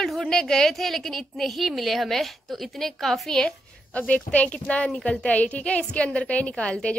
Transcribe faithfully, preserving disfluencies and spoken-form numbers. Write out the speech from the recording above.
ढूंढने गए थे लेकिन इतने ही मिले हमें, तो इतने काफी हैं। अब देखते हैं कितना निकलता है ये, ठीक है। इसके अंदर का ही निकालते हैं।